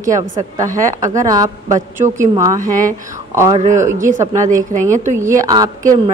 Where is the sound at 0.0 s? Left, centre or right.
Centre.